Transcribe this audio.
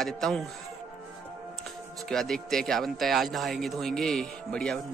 देता हूँ, उसके बाद देखते हैं क्या बनता है। आज नहाएंगे धोएंगे बढ़िया।